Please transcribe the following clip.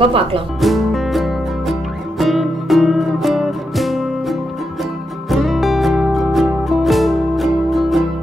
பார்க்கலாம்.